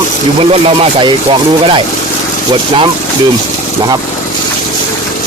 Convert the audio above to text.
อยู่บนรถเรามาใส่กรอกดูก็ได้ ขวดน้ำดื่มนะครับ